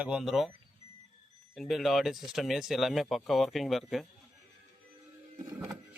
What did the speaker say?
வந்துடும். Inbuilt audio system, AC எல்லாமே பக்கா ஒர்க்கிங்கில் இருக்குது.